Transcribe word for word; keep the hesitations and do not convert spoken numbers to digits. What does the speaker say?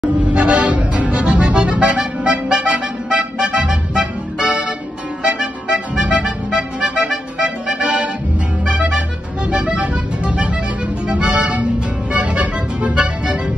(no speech)